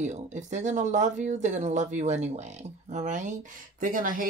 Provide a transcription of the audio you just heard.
If they're going to love you, they're going to love you anyway. All right? They're going to hate.